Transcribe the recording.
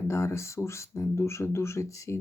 Да, ресурсне, дуже-дуже цінне.